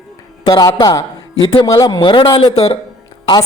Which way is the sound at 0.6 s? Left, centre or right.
Left.